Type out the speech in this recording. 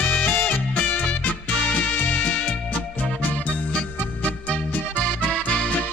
(no speech)